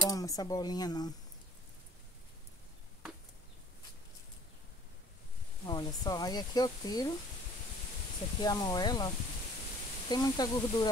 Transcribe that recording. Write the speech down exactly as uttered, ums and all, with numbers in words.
Como essa bolinha não. Olha só, aí aqui eu tiro. Isso aqui é a moela, ó. Tem muita gordura.